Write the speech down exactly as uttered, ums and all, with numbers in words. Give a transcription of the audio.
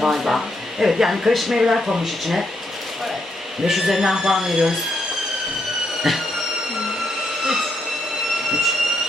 Galiba. Evet, yani karışık meyveler konmuş içine. Evet. beş üzerinden puan veriyoruz. üç. üç.